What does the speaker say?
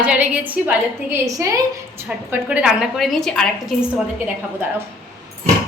বাজারে গেছি, বাজার থেকে এসে ঝটপট করে রান্না করে নিয়েছি। আর একটা জিনিস তোমাদেরকে দেখাবো, দাঁড়াও।